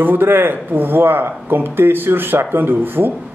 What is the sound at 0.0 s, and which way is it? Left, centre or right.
Speech, right.